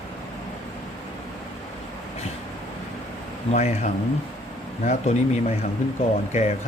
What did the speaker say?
Mayhaṃ นะ ตัวนี้มี mayhaṃ ขึ้นก่อน แก่